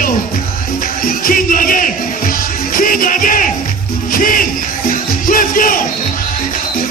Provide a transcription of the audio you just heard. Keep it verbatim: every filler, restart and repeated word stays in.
King again! King again! King! Let's go!